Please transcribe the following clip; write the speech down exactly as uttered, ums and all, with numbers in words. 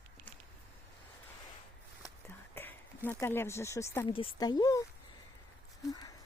Так, Наталя вже щось там дістає.